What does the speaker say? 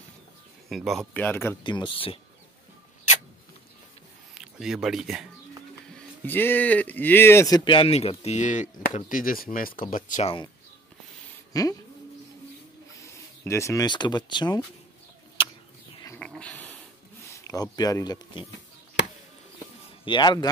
बहुत प्यार करती मुझसे। ये बड़ी है, ये ऐसे प्यार नहीं करती, ये करती जैसे मैं इसका बच्चा हूँ। जैसे मैं इसका बच्चा हूँ। बहुत प्यारी लगती है यार।